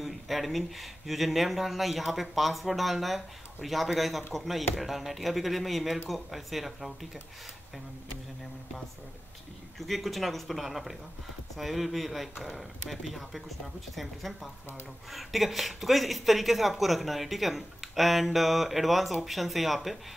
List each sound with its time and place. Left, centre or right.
0.0 s speech: centre
9.8 s speech: centre